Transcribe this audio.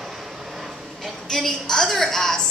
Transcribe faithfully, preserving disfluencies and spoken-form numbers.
And any other